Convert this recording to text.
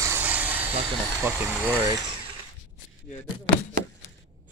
It's not gonna fucking work. Yeah, it doesn't work.